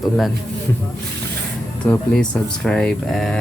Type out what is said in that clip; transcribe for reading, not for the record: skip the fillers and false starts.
Ulan. So please subscribe.